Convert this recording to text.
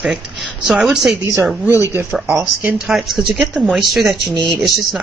So I would say these are really good for all skin types because you get the moisture that you need. It's just not